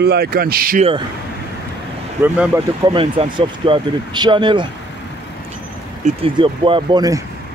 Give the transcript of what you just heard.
Like and share. Remember to comment and subscribe to the channel. It is your boy Bunny.